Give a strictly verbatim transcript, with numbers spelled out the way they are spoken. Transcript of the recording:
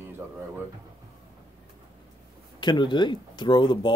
Out the right way. Kendall, do they throw the ball?